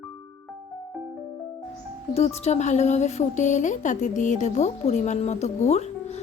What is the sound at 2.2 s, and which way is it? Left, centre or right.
A woman's voice, left.